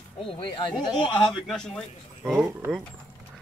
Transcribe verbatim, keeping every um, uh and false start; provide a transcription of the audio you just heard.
Oh wait, I Oh, oh, I have ignition lights. Oh, oh.